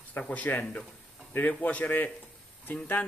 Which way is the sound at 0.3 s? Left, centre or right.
Left.